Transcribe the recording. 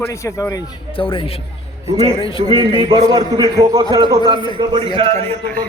1984. 84. तुम्ही मी बरोबर, तुम्ही खो खो खेळत होता, मी कबड्डी खेळायला येत होतो.